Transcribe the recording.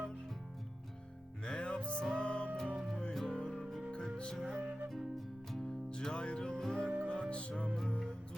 Ne yapsam olmuyor, bu kaçıncı ayrılık akşamı.